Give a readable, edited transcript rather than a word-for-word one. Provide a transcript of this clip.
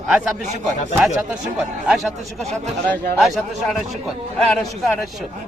আয় 2600 কয়, আয় 2700 কয়, আয় 2700 কয়, 2700, আয় 2700, 2800 কয়, আয় 2800 কয়, 2800।